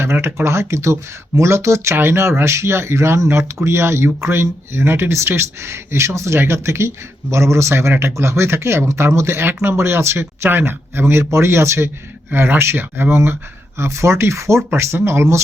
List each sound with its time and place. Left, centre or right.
0.0 s speech: right